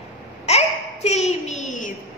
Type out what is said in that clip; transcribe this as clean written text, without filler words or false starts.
التلميذ.